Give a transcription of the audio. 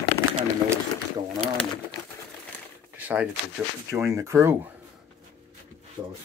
I kind of noticed what was going on and decided to join the crew. So it's